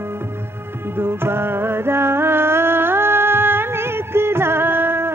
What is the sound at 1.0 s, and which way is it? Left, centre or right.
Music, right.